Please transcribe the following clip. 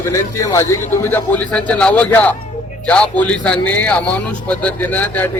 विनंती आहे माझी की तुम्ही त्या पोलिसांचे नावं घ्या, ज्या पोलिसांनी अमानुष पद्धतीनं त्या.